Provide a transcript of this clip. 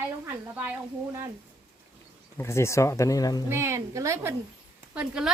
ลงหันระบายออกหูนั่น มันก็สิเซาะตัวนี้นำ แม่นก็เลยเพิ่นก็เลย